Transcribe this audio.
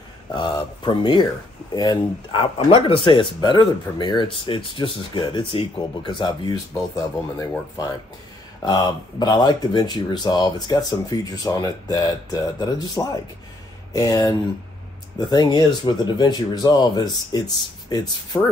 Premiere. And I'm not going to say it's better than Premiere. It's just as good. It's equal because I've used both of them and they work fine. But I like DaVinci Resolve. It's got some features on it that I just like. And the thing is with the DaVinci Resolve is it's free.